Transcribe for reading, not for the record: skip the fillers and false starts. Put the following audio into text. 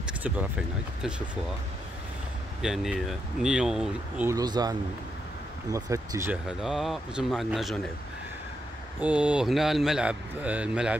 تكتب راه فين تنشوفوها، يعني نيون ولوزان هما في هذا الاتجاه هذا، وثم عندنا جنيف. وهنا الملعب.